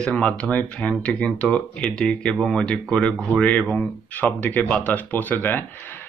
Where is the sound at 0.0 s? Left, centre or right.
Centre.